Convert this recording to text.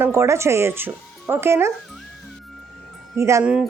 కూడా చేయొచ్చు. ఓకేనా? ఇదంతా.